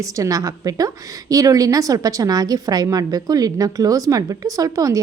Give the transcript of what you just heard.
ಪೇಸ್ಟನ್ನು ಹಾಕಿಬಿಟ್ಟು ಈರುಳ್ಳಿನ ಸ್ವಲ್ಪ ಚೆನ್ನಾಗಿ ಫ್ರೈ ಮಾಡಬೇಕು. ಲಿಡ್ನ ಕ್ಲೋಸ್ ಮಾಡಿಬಿಟ್ಟು ಸ್ವಲ್ಪ ಒಂದು